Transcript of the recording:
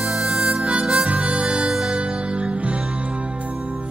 (no speech)